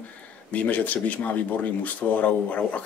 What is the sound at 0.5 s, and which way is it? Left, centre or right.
Speech, left.